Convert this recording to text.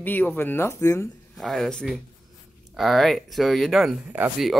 Over nothing. Alright, let's see. Alright, so you're done. After you,